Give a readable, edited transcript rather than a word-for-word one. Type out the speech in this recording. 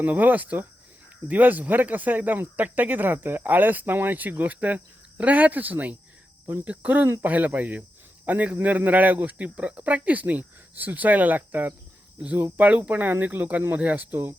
अनुभव असतो. दिवसभर कसं एकदम टकटकीत राहतं, आळस नावाची गोष्ट राहतच नाही. पण ते करून पाहायला पाहिजे. अनेक निरनिराळ्या गोष्टी प्रॅक्टिसनी सुचायला लागतात. झोपाळूपणा अनेक लोकांमध्ये असतो.